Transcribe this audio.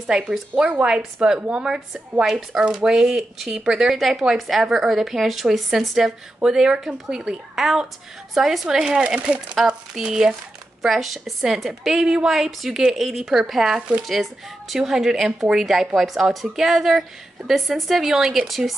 Diapers or wipes, but Walmart's wipes are way cheaper. Their diaper wipes ever are the Parents' Choice Sensitive. Well, they were completely out, so I just went ahead and picked up the Fresh Scent baby wipes. You get 80 per pack, which is 240 diaper wipes altogether. The Sensitive, you only get 2